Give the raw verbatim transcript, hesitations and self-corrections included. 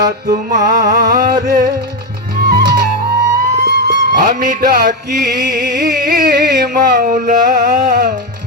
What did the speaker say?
তোমারে আমি ডাকি মাওলা।